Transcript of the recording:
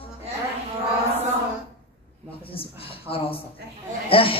ما قلت حراسة.